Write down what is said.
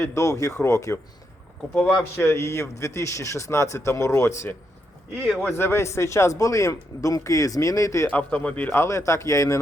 Довгих років. Купував ще її в 2016 році. І ось за весь цей час були думки змінити автомобіль, але так я і не